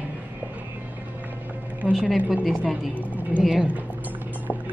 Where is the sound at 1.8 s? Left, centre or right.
Right.